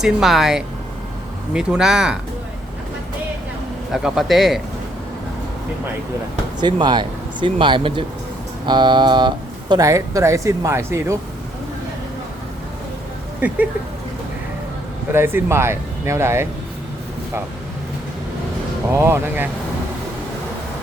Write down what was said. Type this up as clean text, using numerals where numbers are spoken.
สิ้นไม้ มีทูน่า แล้วก็ปาเต้ สิ้นใหม่คืออะไร สิ้นไม้สิ้นไม้มันจะ ตัวไหนตัวไหนสิ้นไม้สิดู ตัวไหนสิ้นไม้แนวไหน ครับ อ๋อนั่นไง